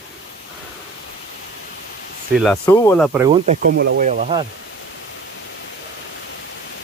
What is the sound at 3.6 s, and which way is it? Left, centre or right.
Speech, right.